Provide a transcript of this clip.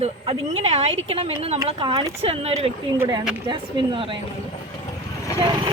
അതിങ്ങനെ ആയിരിക്കണം എന്ന് നമ്മളെ കാണിച്ചു തന്ന ഒരു വ്യക്തിയും കൂടെയാണ് ജാസ്മിൻ എന്ന് പറയുന്നത്.